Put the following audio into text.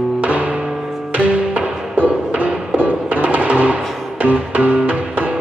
(no speech)